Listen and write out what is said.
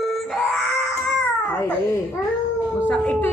হায় রে, একটু।